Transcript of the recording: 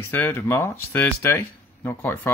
3rd of March, Thursday, not quite Friday.